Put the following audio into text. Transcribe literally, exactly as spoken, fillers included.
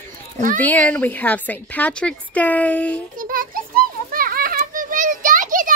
And then we have Saint Patrick's Day. Saint Patrick's Day, but I have a red jacket.